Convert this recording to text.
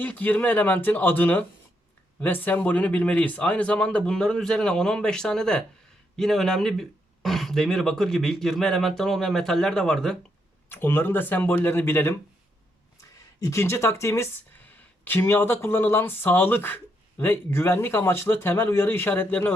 İlk 20 elementin adını ve sembolünü bilmeliyiz. Aynı zamanda bunların üzerine 10-15 tane de yine önemli demir, bakır gibi ilk 20 elementten olmayan metaller de vardı. Onların da sembollerini bilelim. İkinci taktiğimiz kimyada kullanılan sağlık ve güvenlik amaçlı temel uyarı işaretlerini.